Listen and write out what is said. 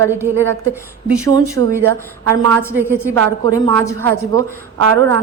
ঢেলে রাখতে ভীষণ সুবিধা। আর মাছ রেখেছি বার করে, মাছ ভাজবো। আরও।